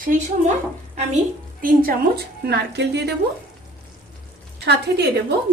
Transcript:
সেই সময় আমি 3 চামচ নারকেল দিয়ে দেব, সাথে দিয়ে দেব।